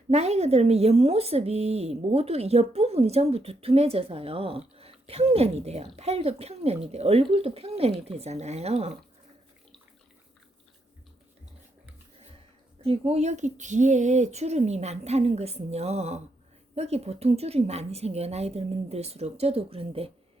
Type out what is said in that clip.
나이가 들면 옆모습이 모두 옆부분이 전부 두툼해져서요. 평면이 돼요. 팔도 평면이 돼요. 얼굴도 평면이 되잖아요. 그리고 여기 뒤에 주름이 많다는 것은요. 여기 보통 주름이 많이 생겨요. 나이 들면 들수록. 저도 그런데.